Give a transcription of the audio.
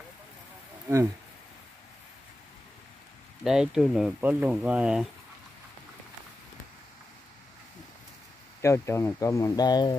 Ừ. Đây tôi nổi bớt luôn coi. Cho nó có một đây.